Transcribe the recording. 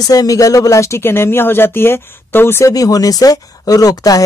से megaloblastic anaemia हो जाती है तो उसे भी होने से रोकता है।